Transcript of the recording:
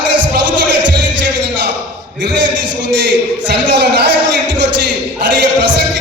కాంగ్రెస్ ప్రభుత్వమే చెల్లించే విధంగా నిర్ణయం తీసుకుంది. సంఘాల నాయకులు ఇంటికి వచ్చి అడిగే ప్రసక్తి.